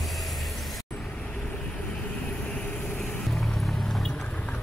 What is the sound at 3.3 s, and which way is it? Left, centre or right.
Music, centre.